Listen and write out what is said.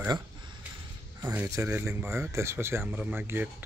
भयो। यो चाहिँ रेलिङ भयो। त्यसपछि हाम्रोमा गेट।